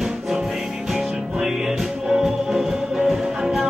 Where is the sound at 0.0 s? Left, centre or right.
Centre.